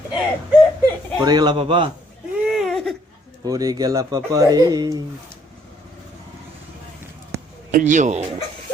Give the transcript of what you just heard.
পড়ে গেলা বাবা, পড়ে গেলা পাপা রে। ইয়ো।